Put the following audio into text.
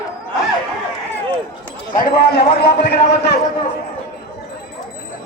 Side వాళ్ళు ఎవరు లోపలికి రావద్దు.